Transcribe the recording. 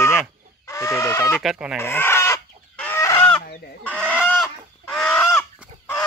Nha. Từ từ để cháu đi cất con này đã.